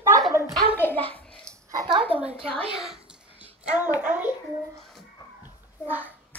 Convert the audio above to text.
Tối tụi mình ăn kịp là tối tụi mình giỏi ha. Ăn mình ăn ít luôn. Rồi.